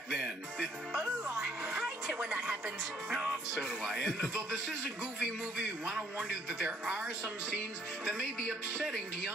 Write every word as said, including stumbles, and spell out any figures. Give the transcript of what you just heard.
Then. Oh, I hate it when that happens. So do I. And though this is a goofy movie, we want to warn you that there are some scenes that may be upsetting to young.